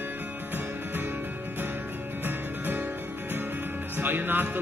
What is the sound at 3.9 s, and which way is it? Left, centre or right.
Music, right.